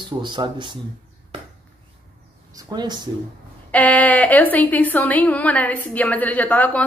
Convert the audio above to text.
Sabe assim, se conheceu. Eu sem intenção nenhuma, né, nesse dia, mas ele já tava com